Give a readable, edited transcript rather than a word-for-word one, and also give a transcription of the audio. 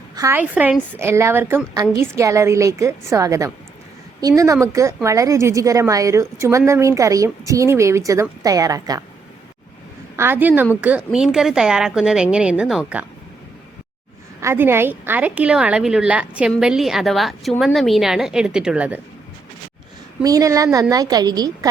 Hi friends, എല്ലാവർക്കും അങ്കീസ് ഗാലറിയിലേക്ക് സ്വാഗതം. ഇന്ന് നമുക്ക് വളരെ രുചികരമായൊരു ചുമന്ന മീൻ കറിയും ചീനി വേവിച്ചതും തയ്യാറാക്കാം. ആദ്യം നമുക്ക് മീൻ കറി തയ്യാറാക്കുന്നത് എങ്ങനെയെന്ന് നോക്കാം. അതിനായി 1/2 കിലോ അളവിലുള്ള ചെമ്പല്ലി അഥവാ ചുമന്ന മീനാണ് എടുത്തിട്ടുള്ളത്. മീനെല്ലാം നന്നായി കഴുകി.